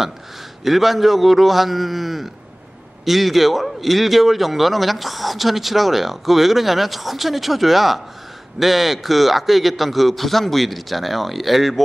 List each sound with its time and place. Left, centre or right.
0.7 s a man's voice: centre